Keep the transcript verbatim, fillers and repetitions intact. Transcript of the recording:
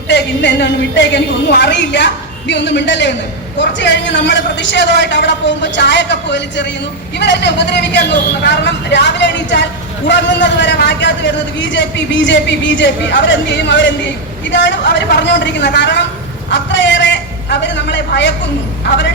വിട്ടേക്ക്, ഇന്ന് എന്നെ ഒന്ന് വിട്ടേക്ക്, എനിക്കൊന്നും അറിയില്ല, നീ ഒന്നും മിണ്ടല്ലേ എന്ന്. കുറച്ച് കഴിഞ്ഞ് നമ്മൾ പ്രതിഷേധമായിട്ട് അവിടെ പോകുമ്പോൾ ചായക്കപ്പ് വലിച്ചെറിയുന്നു. ഇവരെന്നെ ഉപദ്രവിക്കാൻ നോക്കുന്നു. കാരണം രാവിലെ എണീറ്റാൽ ഉറങ്ങുന്നത് വരെ വായിക്കാത്ത വരുന്നത് B J P, B J P, B J P. അവരെന്ത് ചെയ്യും, അവരെന്ത് ചെയ്യും, ഇതാണ് അവർ പറഞ്ഞുകൊണ്ടിരിക്കുന്നത്. കാരണം അത്രയേറെ അവർ നമ്മളെ ഭയക്കുന്നു. അവരുടെ.